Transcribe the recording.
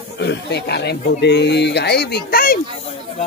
Teka rin bodega ay big time.